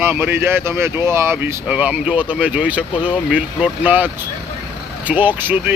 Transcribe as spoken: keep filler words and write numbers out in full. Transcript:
મરી જાય. તમે જો આ વીસ- આમ જો તમે જોઈ શકો છો, મિલ પ્લોટના ચોક સુધી.